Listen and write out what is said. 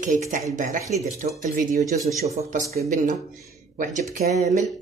كيك تاع البارح اللي درتو الفيديو جوزو شوفوه parce que بنه وعجب كامل.